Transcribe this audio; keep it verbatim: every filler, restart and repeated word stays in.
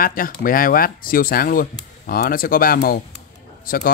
Nhá, mười hai oát, siêu sáng luôn. Đó, nó sẽ có ba màu. Sẽ có.